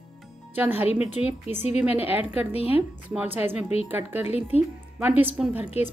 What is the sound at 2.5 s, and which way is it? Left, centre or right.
Speech, left.